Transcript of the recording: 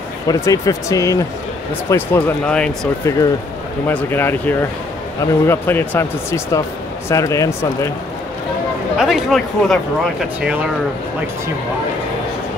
But it's 8:15. This place closes at 9, so we figure we might as well get out of here. I mean, we've got plenty of time to see stuff Saturday and Sunday. I think it's really cool that Veronica Taylor likes Team Rocket.